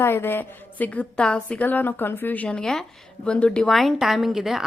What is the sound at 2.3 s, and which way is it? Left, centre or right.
Speech, left.